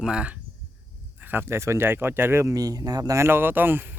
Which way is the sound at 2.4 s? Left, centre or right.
Right.